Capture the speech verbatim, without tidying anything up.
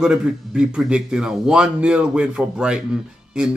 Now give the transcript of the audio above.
Going to be predicting a one nil win for Brighton in